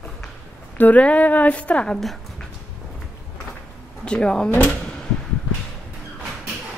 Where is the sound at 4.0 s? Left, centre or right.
Centre.